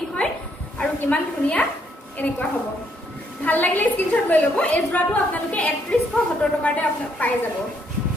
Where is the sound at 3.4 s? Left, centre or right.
Left.